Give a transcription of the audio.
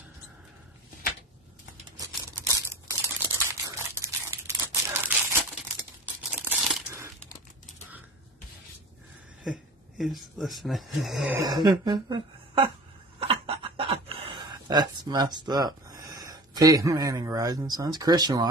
He's listening. That's messed up. Peyton Manning, Rising Suns. Christian.